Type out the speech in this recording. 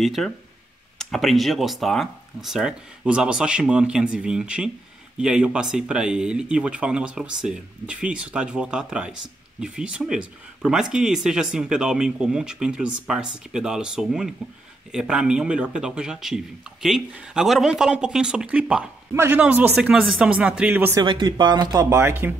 Aprendi a gostar, certo? Eu usava só Shimano 520. E aí eu passei pra ele e vou te falar um negócio pra você. Difícil, tá? De voltar atrás. Difícil mesmo. Por mais que seja assim um pedal meio incomum, tipo entre os parceiros que pedalam eu sou único, pra mim é o melhor pedal que eu já tive, ok? Agora vamos falar um pouquinho sobre clipar. Imaginamos você que nós estamos na trilha e você vai clipar na tua bike.